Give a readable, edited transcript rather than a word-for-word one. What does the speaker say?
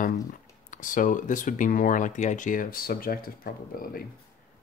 So this would be more like the idea of subjective probability.